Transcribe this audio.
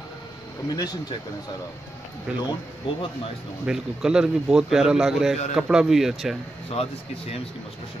Combination check करें sir आप। बिल्कुल। बहुत नाइस लोन। बिल्कुल, कलर भी बहुत प्यारा लग रहा है, कपड़ा भी अच्छा है। साथ इसकी सेम इसकी मस्टर्ड।